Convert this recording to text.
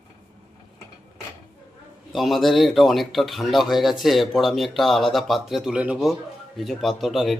তো আমাদের এটা অনেকটা ঠান্ডা হয়ে গেছে। এরপর আমি একটা আলাদা পাত্রে তুলে নেব। এই যে পাত্রটা রেডি।